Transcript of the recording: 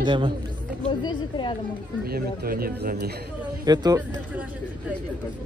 Идеме. Вот здесь где-то рядом может. Jemy to nie za nie. Ето.